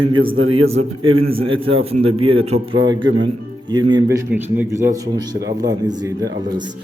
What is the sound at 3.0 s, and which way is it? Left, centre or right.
Speech, right.